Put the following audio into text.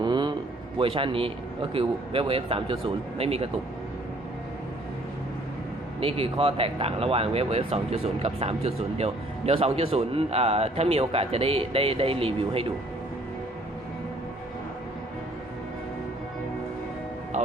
เวอร์ชันนี้ก็คือ webOS 3.0 ไม่มีกระตุก นี่คือข้อแตกต่างระหว่าง webOS 2.0 กับ 3.0 เดี๋ยว 2.0 ถ้ามีโอกาสจะได้รีวิวให้ดู